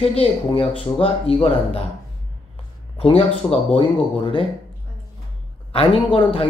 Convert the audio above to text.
최대 공약수가 이거란다. 공약수가 뭐인 거 고르래? 아닌 거는 당연히.